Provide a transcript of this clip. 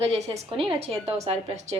చేసేసుకొని ఇలా చేత్తో ఒకసారి ప్రెస్.